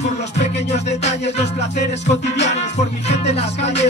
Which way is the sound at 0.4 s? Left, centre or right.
Left.